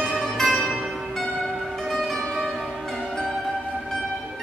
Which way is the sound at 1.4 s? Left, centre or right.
Centre.